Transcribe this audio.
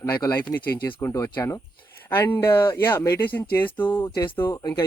నా యొక్క లైఫ్ని చేంజ్ చేసుకుంటూ వచ్చాను. And yeah, meditation చేస్తూ చేస్తూ ఇంకా.